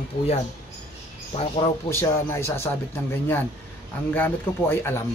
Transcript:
Po yan. Paano ko raw po siya naisasabit ng ganyan? Ang gamit ko po ay alambre.